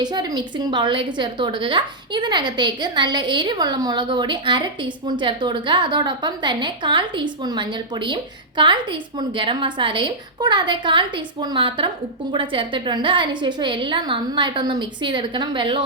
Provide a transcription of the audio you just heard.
ശേഷം ഒരു മിക്സിംഗ് ബൗളിലേക്ക് ചേർത്ത് കൊടുക്കുക. ഇതിനകത്തേക്ക് നല്ല എരിവുള്ള മുളക് പൊടി 1/2 ടീസ്പൂൺ ചേർത്ത് കൊടുക്കുക. അതോടൊപ്പം തന്നെ 1/4 ടീസ്പൂൺ മഞ്ഞൾപ്പൊടിയും 1/4 ടീസ്പൂൺ ഗരം മസാലയും കൂടാതെ 1/4 ടീസ്പൂൺ മാത്രം ഉപ്പും കൂടെ ചേർത്തിട്ടുണ്ട്. അതിനുശേഷം എല്ലാം നന്നായിട്ടൊന്ന് മിക്സ് ചെയ്തെടുക്കണം. വെള്ളം